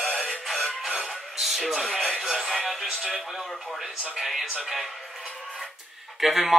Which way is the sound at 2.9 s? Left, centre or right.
Centre.